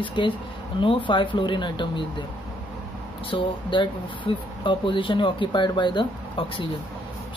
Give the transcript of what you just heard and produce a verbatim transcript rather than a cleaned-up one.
Case no five fluorine atom is there, so that fifth uh, position is occupied by the oxygen.